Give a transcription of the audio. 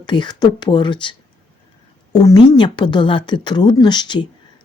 Тих, хто поруч. Уміння подолати труднощі.